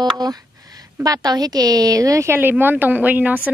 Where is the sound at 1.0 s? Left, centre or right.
Right.